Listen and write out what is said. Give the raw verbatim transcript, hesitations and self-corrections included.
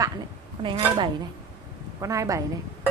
Bạn đấy, con này hai mươi bảy này, con hai mươi bảy này.